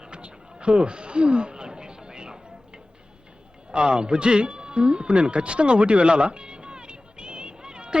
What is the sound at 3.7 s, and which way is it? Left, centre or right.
Speech, right.